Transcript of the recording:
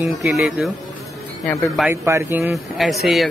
के लिए यहाँ पे बाइक पार्किंग ऐसे ही।